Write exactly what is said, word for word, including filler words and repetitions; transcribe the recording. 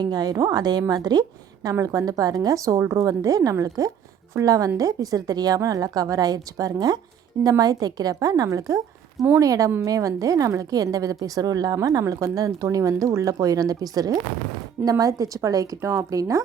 ஆயிரும். அதே மாதிரி நம்மளுக்கு வந்து பாருங்கள், ஷோல்டரும் வந்து நம்மளுக்கு ஃபுல்லாக வந்து பிசுறு தெரியாமல் நல்லா கவர் ஆயிடுச்சு பாருங்கள். இந்த மாதிரி தைக்கிறப்ப நம்மளுக்கு மூணு இடமுமே வந்து நம்மளுக்கு எந்த வித பிசுறும் இல்லாமல் நம்மளுக்கு வந்து அந்த துணி வந்து உள்ளே போயிடும் அந்த பிசுறு. இந்த மாதிரி தைச்சி பழகிக்கிட்டோம் அப்படின்னா.